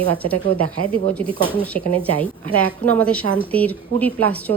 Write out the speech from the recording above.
বাচ্চাটাকেও দেখায় দিব যদি কখনো সেখানে যাই। আর এখন আমাদের শান্তির 20+।